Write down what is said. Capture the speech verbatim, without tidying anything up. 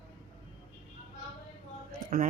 আমার।